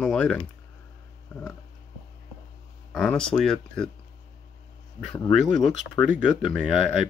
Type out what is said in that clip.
The lighting. Honestly, it really looks pretty good to me. I